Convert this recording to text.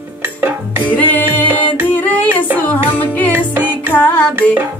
धीरे धीरे यीशु हमके सिखाबे।